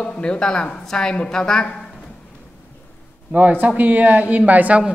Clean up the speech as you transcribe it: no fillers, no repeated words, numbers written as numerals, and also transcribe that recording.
Nếu ta làm sai một thao tác. Rồi sau khi in bài xong.